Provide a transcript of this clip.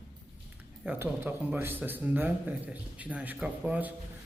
Yataq otağının baş hissəsində belə deyək, iki dənə şkaf var.